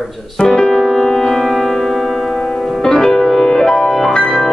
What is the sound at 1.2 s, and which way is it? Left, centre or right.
Music, centre.